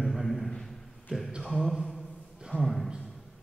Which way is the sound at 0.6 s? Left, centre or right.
Centre.